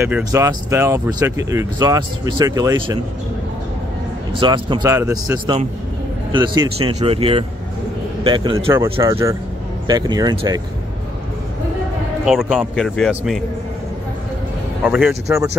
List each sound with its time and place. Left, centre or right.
0.0 s speech: centre
4.3 s speech: centre
12.3 s speech: centre
14.8 s speech: centre